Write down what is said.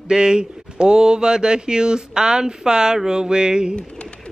Day, over the hills and far away.